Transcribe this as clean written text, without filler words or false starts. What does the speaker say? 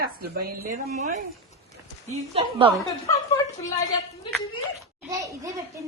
అసలు భయం లేదమ్మా. బాబాయ్. ఇదే పెట్టింది.